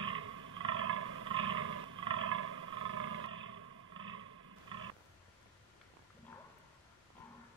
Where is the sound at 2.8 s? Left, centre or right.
Right.